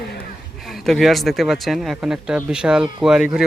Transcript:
তো ভিউয়ার্স দেখতে পাচ্ছেন এখন একটা বিশাল কুয়ারি ঘুরে।